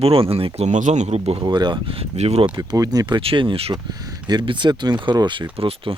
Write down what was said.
Заборонений кломазон, грубо говоря, в Європі по одній причині, що гербіцид він хороший, просто.